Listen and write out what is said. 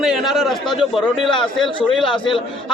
येणारा रस्ता जो बरोडीला असेल, सुरईला असेल, हा.